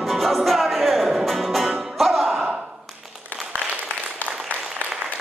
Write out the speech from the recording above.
На здравие! Хоба!